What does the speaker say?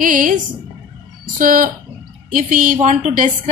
Is, so if we want to describe